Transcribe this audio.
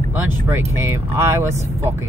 Lunch break came. I was fucking